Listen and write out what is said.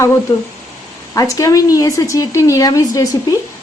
স্বাগত। আজকে আমি নিয়ে এসেছি একটি নিরামিষ রেসিপি।